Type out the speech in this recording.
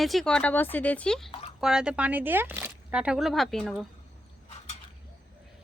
কড়াটা বসিয়ে দিয়েছি, কড়াইতে পানি দিয়ে ডাঁটাগুলো ভাপিয়ে নেবো।